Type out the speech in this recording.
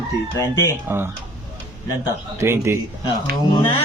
20. Ah, Ilan to? 20. Oh. Na!